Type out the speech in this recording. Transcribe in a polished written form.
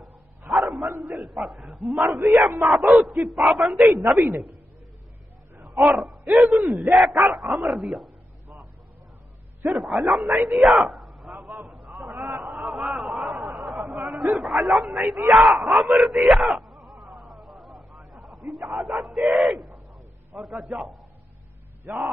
हर मंजिल पर मर्जी माबूद की पाबंदी नबी ने की और इज़्न लेकर अमर दिया, सिर्फ अलम नहीं दिया, सिर्फ अलम नहीं दिया, अमर दिया, इजाजत दी और कहा जाओ जाओ।